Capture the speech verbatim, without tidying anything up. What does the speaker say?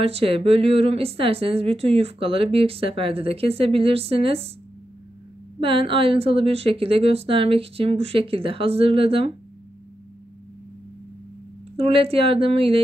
Parçaya bölüyorum. İsterseniz bütün yufkaları bir seferde de kesebilirsiniz. Ben ayrıntılı bir şekilde göstermek için bu şekilde hazırladım. Rulet yardımı ile.